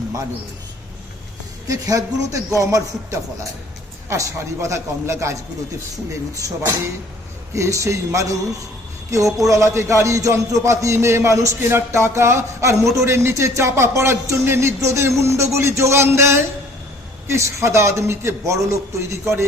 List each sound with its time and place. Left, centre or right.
1.6 s a man's voice: right
7.5 s a man's voice: right